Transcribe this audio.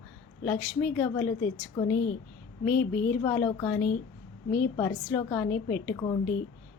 లక్ష్మీ గవ్వలు తెచ్చుకొని మీ బీరువాలో కానీ మీ పర్సులో కానీ పెట్టుకోండి.